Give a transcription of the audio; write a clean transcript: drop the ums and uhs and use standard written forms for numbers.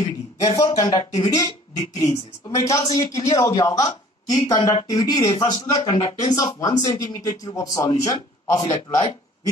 Therefore conductivity decreases. तो मेरे ख्याल से ये क्लियर हो गया होगा कि conductivity refers to the conductance of 1 centimetre cube of solution of electrolyte.